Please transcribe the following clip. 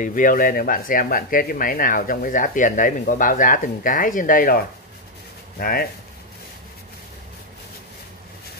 Review lên để bạn xem bạn kết cái máy nào trong cái giá tiền đấy, mình có báo giá từng cái trên đây rồi. Đấy.